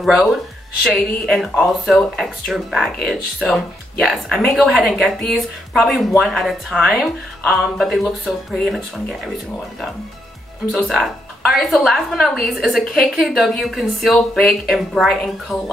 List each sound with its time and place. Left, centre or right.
0.0 s speech: centre
10.8 s speech: centre